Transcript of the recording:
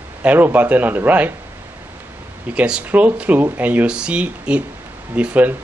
arrow button on the right, you can scroll through and you'll see 8 different